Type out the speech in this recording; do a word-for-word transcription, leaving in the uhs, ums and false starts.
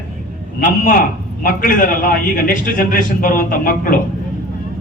ನಮ್ಮ ಮಕ್ಕಳಿದಾರಲ್ಲ, ಈಗ next generation ಬರುವಂತ ಮಕ್ಕಳು.